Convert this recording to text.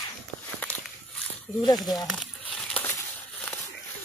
झुलस गया है।